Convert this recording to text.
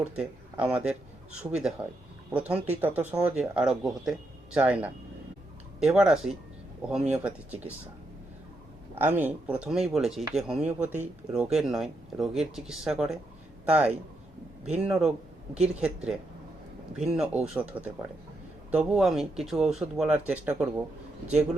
করতে আমাদের সুবিধা হয়। প্রথমটি তত সহজে আরোগ্য হতে চায় না। এবার আসি হোমিওপ্যাথি চিকিৎসা। আমি প্রথমেই বলেছি যে হোমিওপ্যাথি রোগের নয়, রোগীর চিকিৎসা করে। তাই ভিন্ন রোগীর ক্ষেত্রে ভিন্ন ঔষধ হতে পারে। তবুও আমি কিছু ঔষধ বলার চেষ্টা করব যেগুলো।